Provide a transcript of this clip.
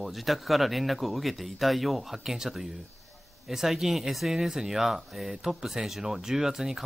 自宅から連絡を受けて遺体を発見したという。最近 SNS には、トップ選手の重圧に。